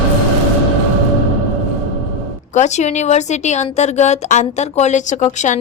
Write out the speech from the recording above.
Kutch university અંતર્ગત આંતર college કક્ષાની.